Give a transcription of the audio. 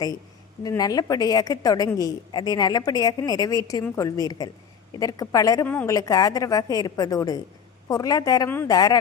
இன்று நல்லபடியாக தொடங்கி அதை நல்லபடியாக நிறைவேற்றியும் கொள்வீர்கள். இதற்கு பலரும் உங்களுக்கு ஆதரவாக இருப்பதோடு பொருளாதாரமும் தாராள.